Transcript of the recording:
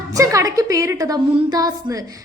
അച്ഛൻ കടയ്ക്ക് പേരിട്ടതാ മുന്താസ്ന്ന്.